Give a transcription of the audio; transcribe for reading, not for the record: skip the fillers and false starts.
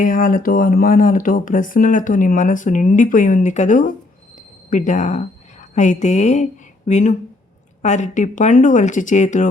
సందేహాలతో, అనుమానాలతో, ప్రశ్నలతో నీ మనసు నిండిపోయి ఉంది కదూ బిడ్డ. అయితే విను, అరటి పండు వలిచి చేతిలో.